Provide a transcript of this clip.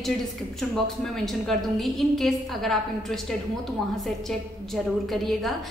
नीचे description box में mention कर दूंगी, इन केस अगर आप इंटरेस्टेड हो तो वहां से चेक जरूर करिएगा।